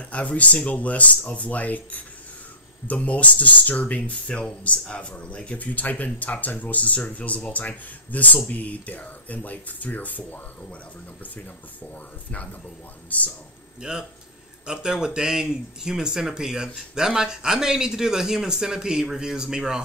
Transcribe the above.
Every single list of like the most disturbing films ever. Like if you type in top 10 most disturbing films of all time, this will be there in like 3 or 4 or whatever. Number 3, number 4, if not number 1. So yep. Up there with dang Human Centipede. I may need to do the Human Centipede reviews, maybe on.